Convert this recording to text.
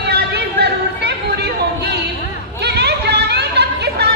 बुनियादी जरूरतें पूरी होंगी। किन्हें जाने कब किसान।